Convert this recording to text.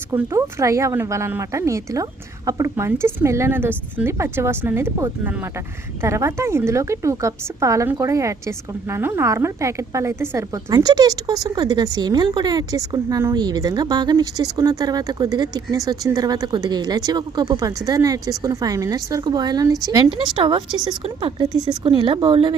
చేసుకుంటూ ఫ్రై అవనివ్వాలన్నమాట నేతిలో. అప్పుడు మంచి స్మెల్ అనేది వస్తుంది, పచ్చివాసన అనేది పోతుంది అనమాట. తర్వాత ఇందులోకి 2 కప్స్ పాలను కూడా యాడ్ చేసుకుంటున్నాను. నార్మల్ ప్యాకెట్ పాలు అయితే సరిపోతుంది. మంచి టేస్ట్ కోసం కొద్దిగా సేమియాలు కూడా యాడ్ చేసుకుంటున్నాను. ఈ విధంగా బాగా మిక్స్ చేసుకున్న తర్వాత కొద్దిగా థిక్నెస్ వచ్చిన తర్వాత కొద్దిగా ఇలాచి, 1 కప్పు పంచదారని యాడ్ చేసుకుని 5 మినిట్స్ వరకు బాయిల్ అనిచ్చి వెంటనే స్టవ్ ఆఫ్ చేసేసుకుని పక్కకు తీసేసుకుని ఇలా బౌల్లో.